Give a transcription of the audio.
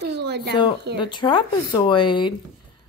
So the trapezoid.